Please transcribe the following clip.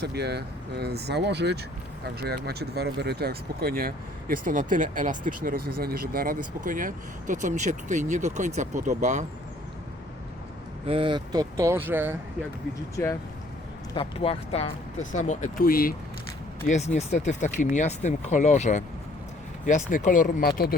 Sobie założyć. Także jak macie dwa rowery, to jak spokojnie, jest to na tyle elastyczne rozwiązanie, że da radę spokojnie. To, co mi się tutaj nie do końca podoba, to to, że jak widzicie, ta płachta, to samo etui jest niestety w takim jasnym kolorze. Jasny kolor ma to do